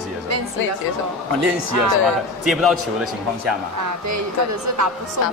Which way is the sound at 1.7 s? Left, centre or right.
Right.